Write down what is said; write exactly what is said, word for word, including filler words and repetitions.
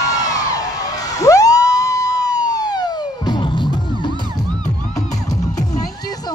Thank you so.